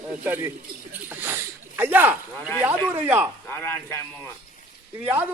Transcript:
சரி ஐயா, இது யாதூர் ஐயா? நாராயணசாமி. இது யாது?